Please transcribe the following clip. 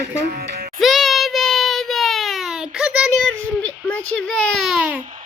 Bakın. Ve kazanıyoruz maçı ve.